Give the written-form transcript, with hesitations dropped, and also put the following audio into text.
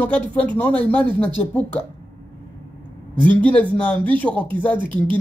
Wakati fulani tunaona imani zinachepuka, zingine zinaanzishwa kwa kizazi kingine.